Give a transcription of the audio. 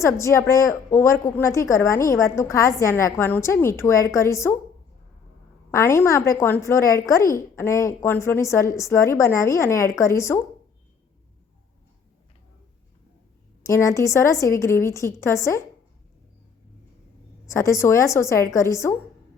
સબ્જી આપણે ઓવરકુક નથી કરવાની, એ વાતનું ખાસ ધ્યાન રાખવાનું છે. મીઠું એડ કરીશું. પાણીમાં આપણે કોર્નફ્લોર એડ કરી અને કોર્નફ્લોરની સ્લરી બનાવી અને એડ કરીશું. એનાથી સરસ એવી ગ્રેવી થીક થશે. સાથે soya sauce add કરીશું.